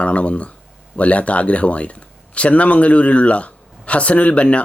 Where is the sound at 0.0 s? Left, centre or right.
Left.